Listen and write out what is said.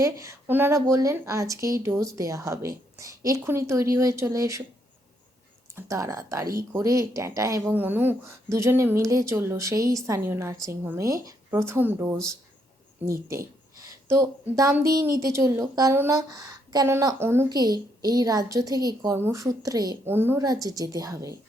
ওনারা বললেন আজকেই ডোজ দেয়া হবে, এক্ষুনি তৈরি হয়ে চলে এসো। তাড়াতাড়ি করে ট্যাঁটা এবং অনু দুজনে মিলে চলল সেই স্থানীয় নার্সিংহোমে প্রথম ডোজ নিতে। তো দাম দিয়েই নিতে চললো, কেননা অনুকে এই রাজ্য থেকে কর্মসূত্রে অন্য রাজ্যে যেতে হবে।